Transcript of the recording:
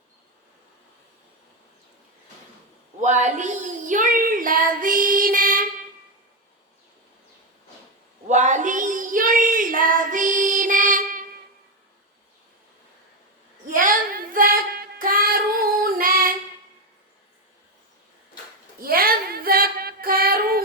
வலியுள்ளதீன வலியுள்ளதீன யذكرون. யذكرون.